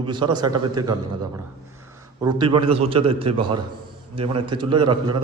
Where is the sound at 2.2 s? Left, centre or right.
Centre.